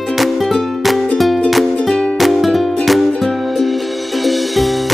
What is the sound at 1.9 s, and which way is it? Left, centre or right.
Music, centre.